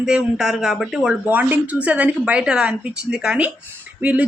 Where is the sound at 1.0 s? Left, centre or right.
Centre.